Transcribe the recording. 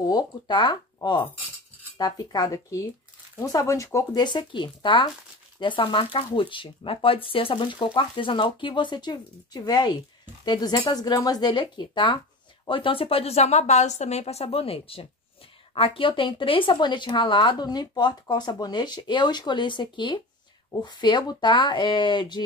Coco, tá? Ó, tá picado aqui. Um sabão de coco desse aqui, tá? Dessa marca Ruth. Mas pode ser sabão de coco artesanal que você tiver aí. Tem 200 gramas dele aqui, tá? Ou então você pode usar uma base também para sabonete. Aqui eu tenho 3 sabonetes ralados, não importa qual sabonete. Eu escolhi esse aqui, o Phebo, tá? É de